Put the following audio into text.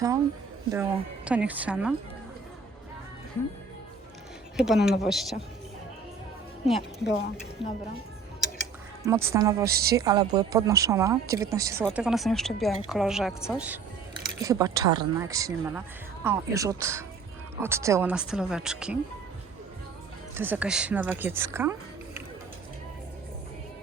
To było. To nie chcemy. Chyba na nowościach. Nie, było. Dobra. Mocne nowości, ale były podnoszone. 19 zł. One są jeszcze w białym kolorze jak coś. I chyba czarne, jak się nie mylę. O, i rzut od tyłu na stylóweczki. To jest jakaś nowa kiecka.